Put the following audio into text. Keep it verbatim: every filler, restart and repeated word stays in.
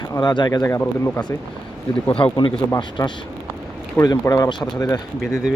ওরা জায়গায় জায়গায় আবার ওদের লোক আছে, যদি কোথাও কোনো কিছু বাঁশ টাস প্রয়োজন পড়ে আবার সাথে সাথে এটা বেঁধে দেবে।